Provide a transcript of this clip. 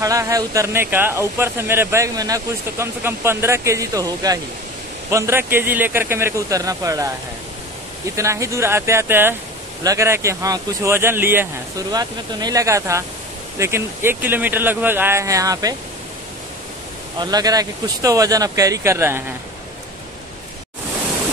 खड़ा है उतरने का, ऊपर से मेरे बैग में ना कुछ तो कम से कम 15 केजी तो होगा ही। 15 केजी लेकर के मेरे को उतरना पड़ रहा है। इतना ही दूर आते आते लग रहा है कि हाँ कुछ वजन लिए हैं। शुरुआत में तो नहीं लगा था, लेकिन 1 किलोमीटर लगभग आए हैं यहाँ पे और लग रहा है कि कुछ तो वजन अब कैरी कर रहे हैं।